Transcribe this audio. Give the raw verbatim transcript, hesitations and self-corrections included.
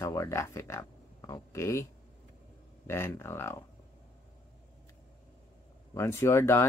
Our Dafit app. Okay, then allow. Once you are done,